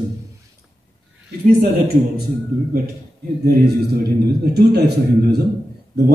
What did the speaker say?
It means that two also include, but there is used the word Hinduism. There are two types of Hinduism. The